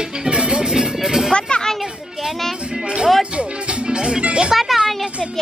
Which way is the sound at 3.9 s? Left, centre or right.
Right.